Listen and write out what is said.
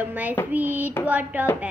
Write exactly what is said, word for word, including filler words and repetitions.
My sweet water.